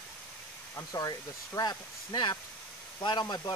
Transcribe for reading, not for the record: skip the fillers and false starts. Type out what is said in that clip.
I'm sorry, the strap snapped flat on my butt.